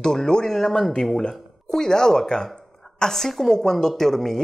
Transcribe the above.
Dolor en la mandíbula. Cuidado acá. Así como cuando te hormiguea.